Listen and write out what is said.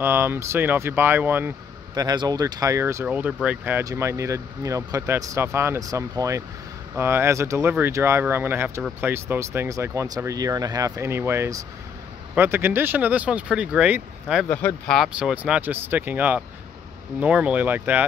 So, you know, if you buy one that has older tires or older brake pads, you might need to, you know, put that stuff on at some point. As a delivery driver, I'm going to have to replace those things like once every year and a half anyways. But the condition of this one's pretty great. I have the hood popped, so it's not just sticking up normally like that.